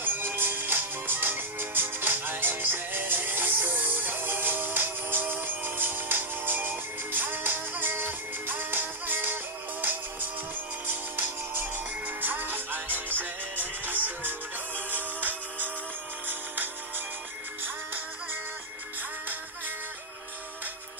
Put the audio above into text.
I am sad and so. I am sad and so.